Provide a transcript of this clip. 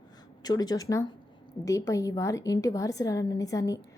చూడు జ్యోత్స్న, దీప ఈ ఇంటి వారసురాలన్న నిజాన్ని.